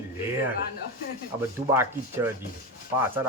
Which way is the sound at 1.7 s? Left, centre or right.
Centre.